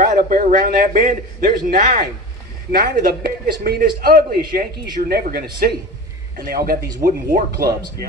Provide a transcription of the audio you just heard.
Right up there around that bend, there's nine. Nine of the biggest, meanest, ugliest Yankees you're never going to see. And they all got these wooden war clubs.